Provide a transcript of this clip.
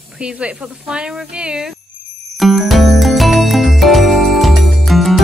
Please wait for the final review.